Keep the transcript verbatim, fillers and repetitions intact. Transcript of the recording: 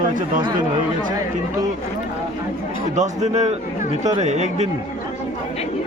হয়েছে, দশ দিন হয়ে গেছে, কিন্তু এই দশ দিনের ভিতরে একদিন।